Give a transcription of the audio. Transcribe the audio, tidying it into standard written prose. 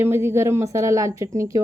मध्ये गरम मसाला, लाल चटणी किंवा.